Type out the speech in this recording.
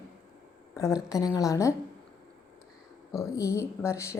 പ്രവർത്തനങ്ങളാണ്. അപ്പോൾ ഈ വർഷ.